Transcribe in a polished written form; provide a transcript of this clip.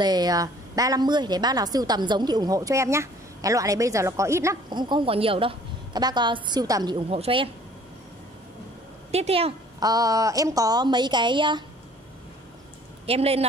350 để bác nào sưu tầm giống thì ủng hộ cho em nhá. Cái loại này bây giờ nó có ít lắm, cũng không có nhiều đâu. Các bác sưu tầm thì ủng hộ cho em. Tiếp theo em có mấy cái em lên.